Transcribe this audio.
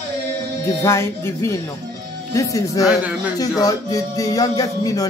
Divine, Divino. This is Chigo, the youngest millionaire.